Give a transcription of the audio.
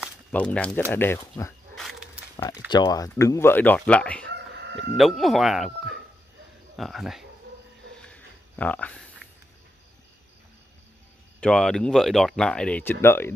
Bông đang rất là đều. Đấy, cho đứng vợi đọt lại đống hoa. Đó, này. Đó. Cho đứng vợi đọt lại để đợi.